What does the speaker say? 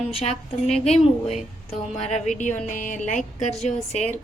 શાક તમને ગમ્યું હોય તો અમારા વિડીયોને લાઈક કરજો, શેર.